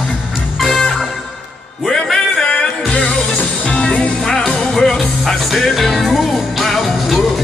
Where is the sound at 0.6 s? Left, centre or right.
Centre.